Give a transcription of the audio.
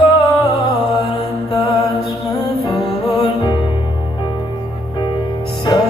Agora dás-me valor. Se